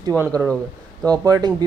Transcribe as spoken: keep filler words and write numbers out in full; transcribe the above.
One crore हो गया। तो ऑपरेटिंग।